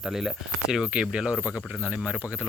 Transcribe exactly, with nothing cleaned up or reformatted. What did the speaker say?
தலையில். சரி ஓகே, இப்படியெல்லாம் ஒரு பக்கப்பட்டு இருந்தாலே மறுபக்கத்தில்.